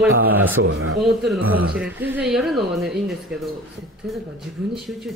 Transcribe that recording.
ああ、そうだね。思ってるのかもしれん。全然やるのはね、いいんですけど、絶対だから自分に集中。